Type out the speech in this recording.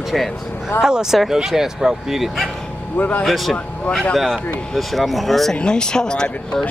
Chance. Hello, sir. No chance, bro. Beat it. What about listen, run down the street? Listen, I'm a very nice house. Private person.